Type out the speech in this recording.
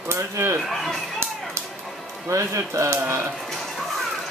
Where's your?